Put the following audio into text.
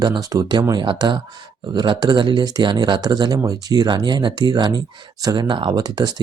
नसतो. त्यामुळे आता रात्र झालेली असते आणि रात्र झाल्यामुळे जी राणी आहे ना, ती राणी सगळ्यांना आवाज देत असते.